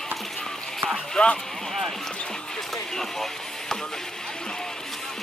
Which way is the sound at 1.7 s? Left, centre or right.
Centre.